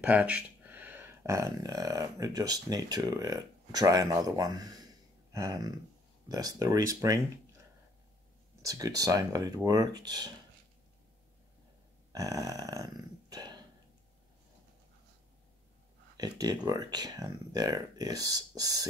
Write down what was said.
Patched, and you just need to try another one. And that's the respring. It's a good sign that it worked. And it did work, and there is C.